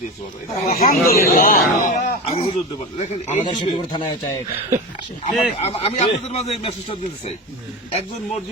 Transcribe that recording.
দিয়েছে। এটা আমি হুজুর দেবো। দেখেন, আমাদের সখীপুর থানায় চাই এটা। আমি আপনাদের মাঝে এই মেসেজটা দিতে চাই, একজন মসজিদ।